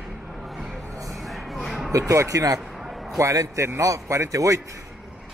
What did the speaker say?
Eu estou aqui na 49, 48.